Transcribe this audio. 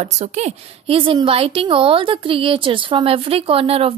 Okay, he is inviting all the creatures from every corner of